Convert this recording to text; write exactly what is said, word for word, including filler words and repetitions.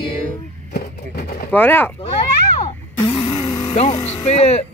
Blow it out. Blow it out. Don't spit.